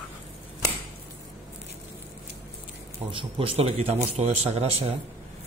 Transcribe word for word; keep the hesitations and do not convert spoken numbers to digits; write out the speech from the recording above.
Por supuesto le quitamos toda esa grasa.